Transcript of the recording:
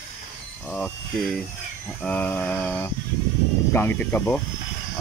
Okey. Tukang kita cover.